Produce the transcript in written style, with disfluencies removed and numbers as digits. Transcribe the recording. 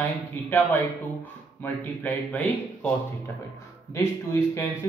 Sin theta by 2 multiplied by cos theta by 2. This 2 is cancelled.